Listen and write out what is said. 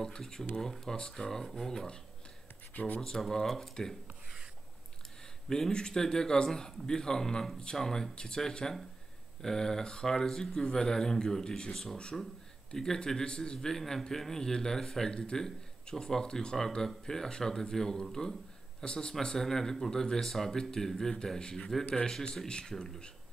6 kilopaskal olar. Doğru cavab D. Verilmiş kütlə ideal qazın bir halından iki halına keçərkən xarici qüvvələrin gördüyü işi soruşur. Diqqət edirsiniz, V ilə P-nin yerləri fərqlidir. Çox vaxt yuxarıda P, aşağıda V olurdu. Əsas məsələ nədir? Burada V sabit deyil, V dəyişir. V dəyişirsə iş görülür.